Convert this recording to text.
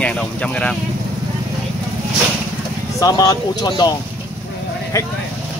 Ngàn đồng 100 gram. Saman Uchondong.